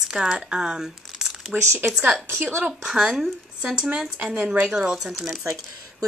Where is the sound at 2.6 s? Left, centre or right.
Centre.